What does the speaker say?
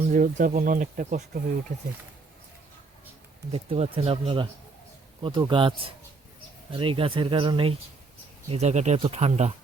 যাপন অনেকটা কষ্ট হয়ে উঠেছে। দেখতে পাচ্ছেন আপনারা কত গাছ, আর এই গাছের কারণেই এই জায়গাটা এত ঠান্ডা।